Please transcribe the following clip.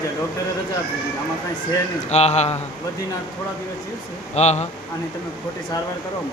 ડૉક્ટરે રજા આપી દીધી, આમાં કાંઈ છે નહીં. હા હા હા બધીના થોડા દિવસ જીવશે. હા હા અને તમે ખોટી સારવાર કરો.